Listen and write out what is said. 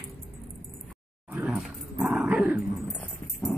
(no speech)